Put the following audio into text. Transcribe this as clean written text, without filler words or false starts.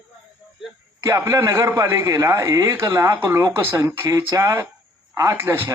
की आपल्या नगरपालिकेला 1 लाख लोकसंख्येच्या आतल्या शहर.